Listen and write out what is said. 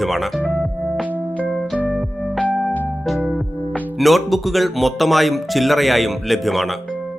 നോട്ട്ബുക്കുകൾ മൊത്തമായും ചില്ലറയായും ലഭ്യമാണ്.